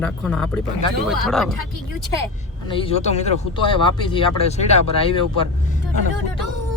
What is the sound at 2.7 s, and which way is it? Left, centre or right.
Speech, centre.